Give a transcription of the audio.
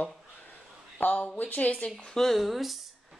Which is includes.